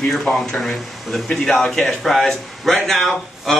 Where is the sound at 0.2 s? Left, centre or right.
Centre.